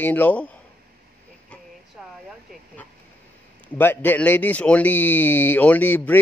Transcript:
In-law. JK, sayang JK. But that ladies only.